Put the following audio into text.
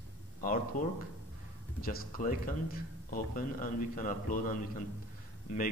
artwork. Just click and open, and we can upload and we can make.